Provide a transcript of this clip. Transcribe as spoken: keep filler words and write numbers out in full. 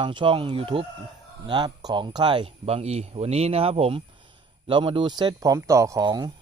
ทางช่อง YouTube นะครับของค่ายบางอี วันนี้นะครับผม เรามาดูเซตพร้อมต่อของ